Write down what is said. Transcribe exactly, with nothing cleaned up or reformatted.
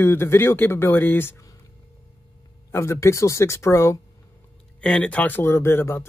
The video capabilities of the Pixel six Pro, and it talks a little bit about